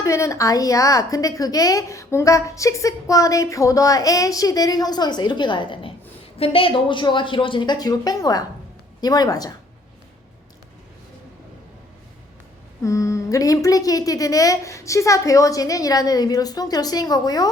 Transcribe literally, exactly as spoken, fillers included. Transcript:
되는 아이야. 근데 그게 뭔가 식습관의 변화의 시대를 형성했어. 이렇게 가야 되네. 근데 너무 주어가 길어지니까 뒤로 뺀 거야. 이 말이 맞아. 음, 그리고 implicated는 시사되어지는 이라는 의미로 수동태로 쓰인 거고요.